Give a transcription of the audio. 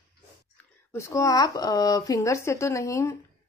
उसको आप फिंगर्स से तो नहीं।